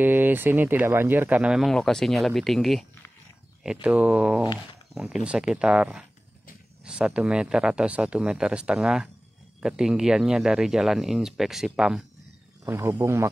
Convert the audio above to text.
Sini tidak banjir karena memang lokasinya lebih tinggi. Itu mungkin sekitar 1 meter atau 1,5 meter ketinggiannya dari jalan inspeksi PAM penghubung.